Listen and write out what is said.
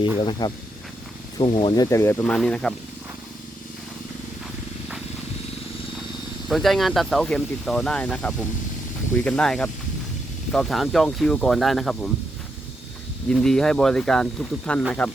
แล้วนะครับ ช่วงหัวเนี่ยจะเหลือประมาณนี้นะครับ สนใจงานตัดเสาเข็มติดต่อได้นะครับ ผมคุยกันได้ครับ สอบถามจองคิวก่อนได้นะครับ ผม ยินดีให้บริการทุกๆท่านนะครับ